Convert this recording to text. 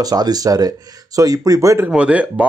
சாதிச்சிட்டாரு. So இப்படி போயிட்டு இருக்கும்போது.